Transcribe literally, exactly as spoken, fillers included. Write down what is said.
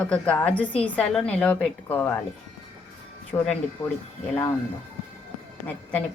ఒక గాజు సీసాలో నిలవ పెట్టుకోవాలి. చూడండి పొడి ఎలా ఉందో, మెత్తని.